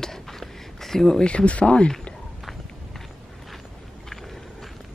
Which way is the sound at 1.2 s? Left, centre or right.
Left.